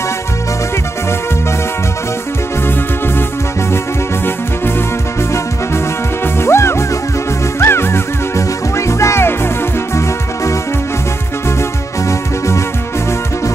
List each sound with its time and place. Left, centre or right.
6.4 s music: left